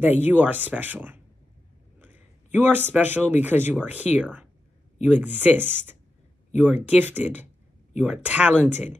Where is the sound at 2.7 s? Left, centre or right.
Centre.